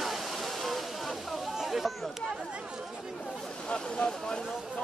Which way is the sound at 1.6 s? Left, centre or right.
Centre.